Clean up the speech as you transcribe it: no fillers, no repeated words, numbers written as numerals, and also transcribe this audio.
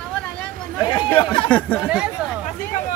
La lengua, ¿no? Por eso. Así como.